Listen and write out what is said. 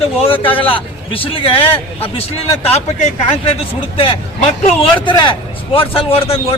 ಹೋಗಕ್ಕಾಗಲ್ಲ ಬಿಸಿಲಿಗೆ. ಆ ಬಿಸಿಲಿನ ತಾಪಕ್ಕೆ ಕಾಂಕ್ರೀಟ್ ಸುಡುತ್ತೆ. ಮಕ್ಕಳು ಓಡ್ತಾರೆ, ಸ್ಪೋರ್ಟ್ಸ್ ಅಲ್ಲಿ ಓಡ್ದಂಗೆ.